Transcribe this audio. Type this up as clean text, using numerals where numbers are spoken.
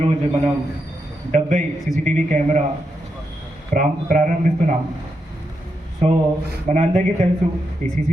ఈరోజు మనం 70 CCTV camera ప్రారంభిస్తున్నాం. So మన అందరికీ తెలుసు, ఈ సీసీ.